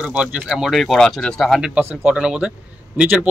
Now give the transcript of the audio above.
Gorgeous embroidery করা আছে ড্রেসটা, 100% কটনের মধ্যে। নিচের।